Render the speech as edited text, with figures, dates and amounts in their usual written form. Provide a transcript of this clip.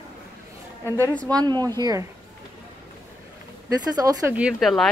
And there is one more here. This is also give the light.